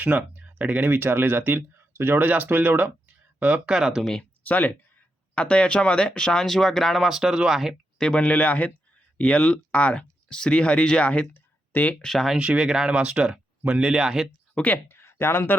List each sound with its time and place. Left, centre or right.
0.0 s speech: right
3.7 s speech: centre
4.2 s speech: left
5.3 s speech: left; by 7.8 s centre
7.9 s speech: centre
11.3 s a sound: left
12.0 s speech: centre
12.4 s speech: centre
13.9 s speech: centre
14.8 s speech: left